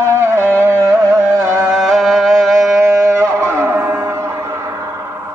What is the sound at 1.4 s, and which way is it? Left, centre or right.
Carnatic music, right.